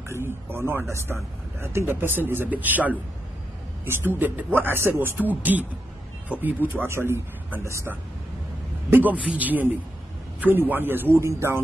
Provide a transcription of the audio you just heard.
Agree or not understand. I think the person is a bit shallow. It's too, what I said was too deep for people to actually understand. Big up VGMA, 21 years holding down.